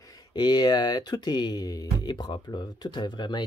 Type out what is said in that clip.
Et tout est propre, là. Tout a vraiment